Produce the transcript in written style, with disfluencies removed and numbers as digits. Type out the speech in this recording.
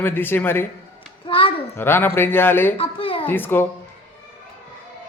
తీసేయి మరి. రాదు. రానప్పుడు ఏం చేయాలి? అప్పు చేయాలి. తీసుకో.